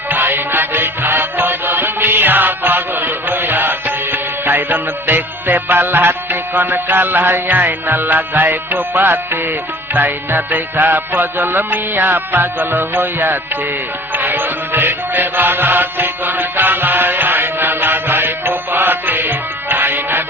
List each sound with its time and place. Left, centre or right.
0.1 s music: right